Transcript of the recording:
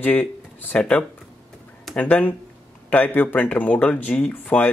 Setup and then type your printer model G5.